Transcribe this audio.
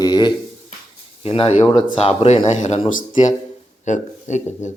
हे ना एवढं चाबरं आहे ना ह्याला नुसत्या.